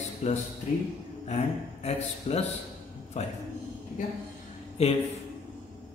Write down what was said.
Plus 3 and x plus 5, ठीक है। If